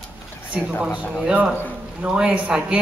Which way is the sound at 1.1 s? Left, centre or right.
Centre.